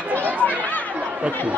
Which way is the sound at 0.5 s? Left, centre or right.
Left.